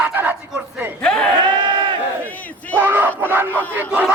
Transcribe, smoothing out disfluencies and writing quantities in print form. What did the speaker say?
নাচানাচি করছে। কোন প্রধানমন্ত্রী।